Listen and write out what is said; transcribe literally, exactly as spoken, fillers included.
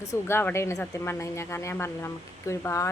സുഖം അവിടെയാണ് സത്യം പറഞ്ഞു കഴിഞ്ഞാൽ. കാരണം ഞാൻ പറഞ്ഞില്ല, നമുക്ക് ഒരുപാട്.